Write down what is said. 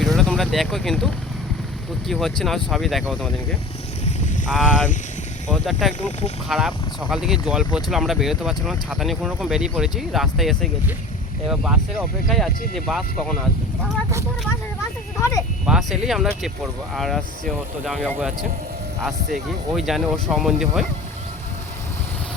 ভিডিওটা তোমরা দেখো কিন্তু, তো কী হচ্ছে না হচ্ছে সবই দেখাবো তোমাদেরকে। আর ওয়েদারটা একদম খুব খারাপ, সকাল থেকে জল পড়ছিলো, আমরা বেরোতে পারছিলাম না, ছাতা নিয়ে কোনো রকম বেরিয়ে পড়েছি, রাস্তায় এসে গেছি। এবার বাসের অপেক্ষায় আছি যে বাস কখন আসবে। বাস এলেই আমরা চেপ পড়বো। আর আসছে ও তো জামাইবাবু আছে, আসছে কি ওই জানে ওর সম্বন্ধে হয়।